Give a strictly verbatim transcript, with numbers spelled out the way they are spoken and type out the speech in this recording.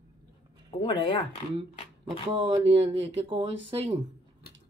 Cũng ở đấy à? Ừ. Mà cô thì, thì cái cô ấy xinh.